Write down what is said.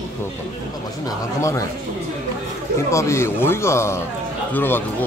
그렇다. 김밥 맛있네. 상큼하네. 김밥이 오이가 들어가지고.